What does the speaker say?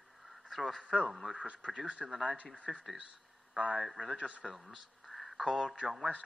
through a film which was produced in the 1950s by Religious Films called John Wesley.